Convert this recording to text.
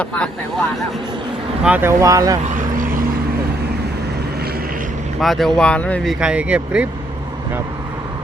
มาแต่วานแล้ว มาแต่วานแล้ว มาแต่วานแล้วไม่มีใครเงียบกริบครับ